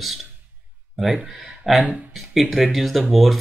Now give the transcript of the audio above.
right? And it reduced the